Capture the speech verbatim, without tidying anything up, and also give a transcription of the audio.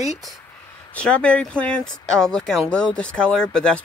Strawberry plants are looking a little discolored, but that's